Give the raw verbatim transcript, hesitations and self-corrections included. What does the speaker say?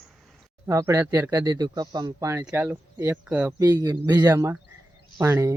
આપણે અત્યારે કરી દીધું કપામાં પાણી ચાલુ. એક પી ગયું, બીજામાં પાણી.